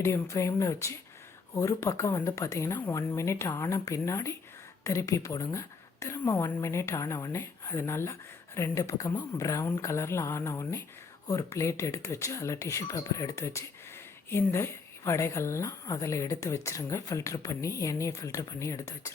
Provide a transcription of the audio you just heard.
Medium ஃப்ளேமில் வச்சு ஒரு பக்கம் வந்து பார்த்திங்கன்னா 1 மினிட் ஆன பின்னாடி திருப்பி போடுங்க. திரும்ப 1 மினிட் ஆன உடனே அது நல்லா ரெண்டு பக்கமும் ப்ரௌன் கலரில் ஆன உடனே ஒரு பிளேட் எடுத்து வச்சு அதில் டிஷ்யூ பேப்பர் எடுத்து வச்சு இந்த வடைகள்லாம் அதில் எடுத்து வச்சுருங்க. ஃபில்ட்ரு பண்ணி எண்ணெயை ஃபில்ட்ரு பண்ணி எடுத்து வச்சுருங்க.